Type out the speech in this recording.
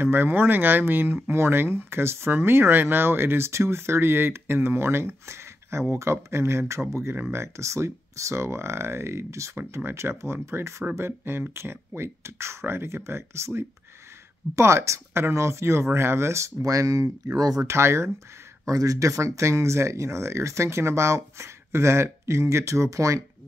And by morning, I mean morning, because for me right now, it is 2:38 in the morning. I woke up and had trouble getting back to sleep, so I just went to my chapel and prayed for a bit and can't wait to try to get back to sleep. But I don't know if you ever have this when you're overtired or there's different things that you're thinking about that you can get to a point.